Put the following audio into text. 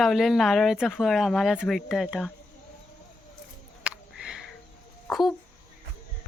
लावलेलं नारळाचं फळ आम्हालाच भेटतं आता. खूप.